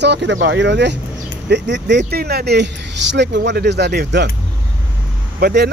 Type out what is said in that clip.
Talking about, you know, they think that they slick with what it is that they've done, but they're